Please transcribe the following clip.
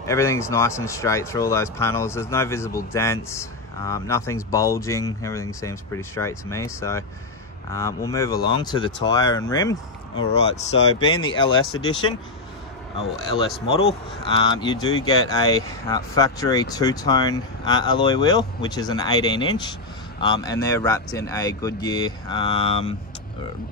Everything's nice and straight through all those panels. There's no visible dents. Nothing's bulging. Everything seems pretty straight to me. So we'll move along to the tire and rim. All right, so being the LS edition, or LS model, you do get a factory two-tone alloy wheel, which is an 18-inch, and they're wrapped in a Goodyear